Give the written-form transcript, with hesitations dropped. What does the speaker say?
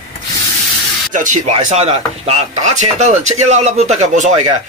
就切淮山啦，嗱，打斜得啦，切一粒粒都得㗎，冇所謂嘅。